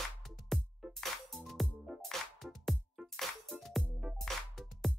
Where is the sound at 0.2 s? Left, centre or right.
Centre.